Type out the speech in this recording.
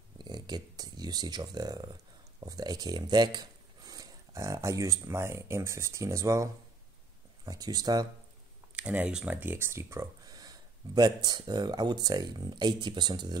Get usage of the AKM DAC. I used my M15 as well, my Questyle, and I used my DX3 Pro. But I would say 80% of the